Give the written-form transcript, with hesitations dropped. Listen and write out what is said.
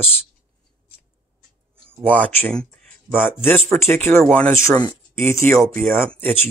Watching. But this particular one is from Ethiopia. It's